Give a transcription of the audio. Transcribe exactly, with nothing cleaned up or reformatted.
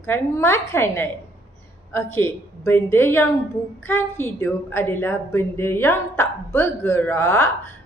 Bukan makanan. Okey, benda yang bukan hidup adalah benda yang tak bergerak.